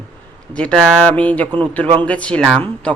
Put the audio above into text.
যেটা আমি যখন উত্তরবঙ্গে ছিলাম।